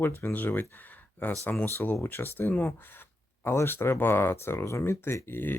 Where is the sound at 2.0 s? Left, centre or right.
Left.